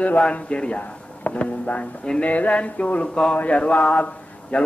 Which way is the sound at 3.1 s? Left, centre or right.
Centre.